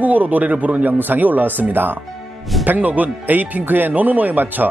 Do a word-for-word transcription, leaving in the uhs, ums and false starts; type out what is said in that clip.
한국어로 노래를 부르는 영상이 올라왔습니다. 백록은 에이핑크의 No No No에 맞춰.